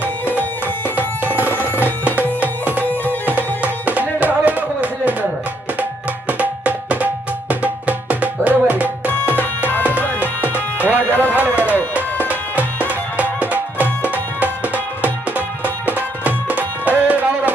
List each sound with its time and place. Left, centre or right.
1.5 s music: left
1.8 s music: right
6.2 s music: right
9.4 s music: left
11.3 s music: right
12.9 s music: right